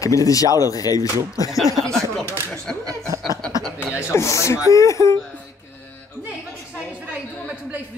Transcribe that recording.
Ik heb je net een shout-out gegeven, John. Ik wist gewoon niet wat ik moest doen net. Nee, jij zat alleen maar. Nee, want ik zei dus we rijden door, maar toen bleven we.